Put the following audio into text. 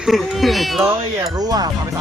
เลยอ่ะรู้ว่าพาไป